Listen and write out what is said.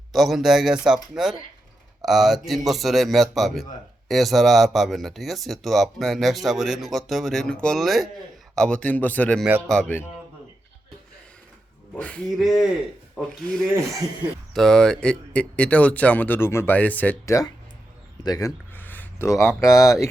তখন দেখা গেছে আপনার 3 বছরের মেয়াদ পাবেন, এছাড়া আর পাবেন না, ঠিক আছে? তো আপনার নেক্সট আবার রেনু করতে হবে, রেনু করলে আবার 3 বছরের মেয়াদ পাবেন। ও কি রে, ও কি রে। তো এটা হচ্ছে আমাদের রুমের বাইরের সাইডটা, দেখেন। তো আমরা।